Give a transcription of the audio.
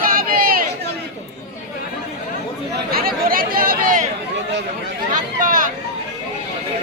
হবে, আরে ঘোরাতে হবে। সাত পাক।